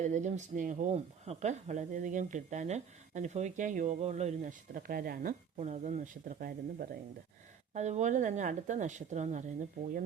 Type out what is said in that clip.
കരുതലും സ്നേഹവും ഒക്കെ വളരെയധികം കിട്ടാൻ അനുഭവിക്കാൻ യോഗമുള്ള ഒരു നക്ഷത്രക്കാരാണ് പുണർതം നക്ഷത്രക്കാരെന്ന് പറയുന്നത്. അതുപോലെ തന്നെ അടുത്ത നക്ഷത്രം എന്ന് പറയുന്നത് പൂയം.